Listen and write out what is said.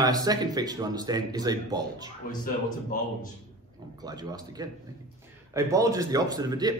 Our second feature to understand is a bulge. Wait, sir, what's a bulge? I'm glad you asked again. Thank you. A bulge is the opposite of a dip.